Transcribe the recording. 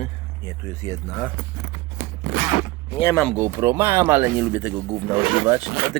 Nie, tu jest jedna. Nie mam GoPro, mam, ale nie lubię tego gówna używać. Dlatego